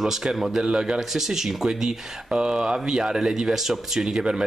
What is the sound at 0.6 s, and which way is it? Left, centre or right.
Speech, right.